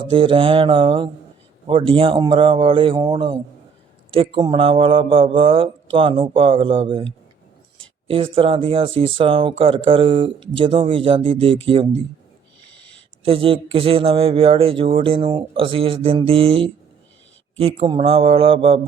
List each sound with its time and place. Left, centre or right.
0.1 s speech: right
13.2 s speech: right